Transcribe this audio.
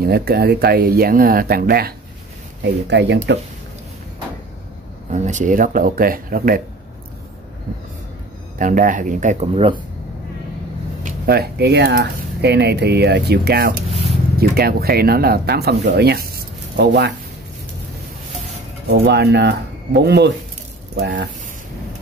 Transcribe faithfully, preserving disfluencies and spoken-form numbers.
Những cái, cái cây dáng tàn đa hay những cây dáng trực nó sẽ rất là ok, rất đẹp. Tàn đa hay những cây cụm rừng. Rồi cái khay này thì chiều cao chiều cao của khay nó là tám phân rưỡi nha. Oval oval bốn mươi và.